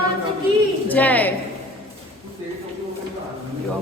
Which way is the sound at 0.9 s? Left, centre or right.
Centre.